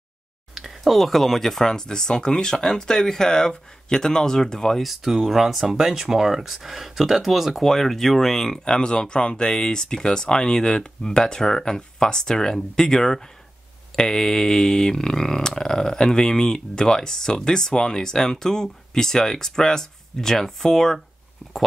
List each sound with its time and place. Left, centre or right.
0.6 s speech: centre
4.8 s speech: centre
7.7 s speech: centre